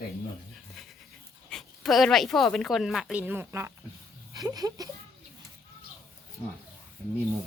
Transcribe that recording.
แต่งหน่อย เพิ่นว่าอีพ่อเป็นคนมักลิ้นหมกเนาะ มันมีหมุก.